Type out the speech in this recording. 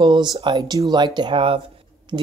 I do like to have the